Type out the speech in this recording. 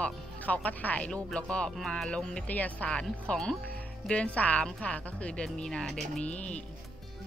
เขาก็ถ่ายรูปแล้วก็มาลงนิตยสารของเดือน 3 ค่ะ ก็คือเดือนมีนาเดือนนี้